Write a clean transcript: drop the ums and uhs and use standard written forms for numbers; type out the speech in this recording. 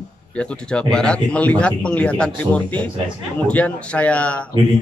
yaitu di Jawa Barat, melihat penglihatan Trimurti, kemudian saya